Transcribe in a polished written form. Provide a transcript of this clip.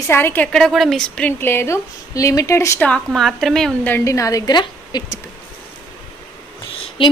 ఈ శారీకి ఎక్కడ కూడా మిస్ప్రింట్ లేదు, లిమిటెడ్ స్టాక్ మాత్రమే ఉందండి నా దగ్గర. ఇట్.